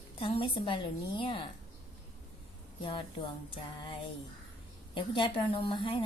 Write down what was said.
ทั้งไม่สบายเหรอเนี่ย ยอดดวงใจ เดี๋ยวคุณยายไปเอานมมาให้นะ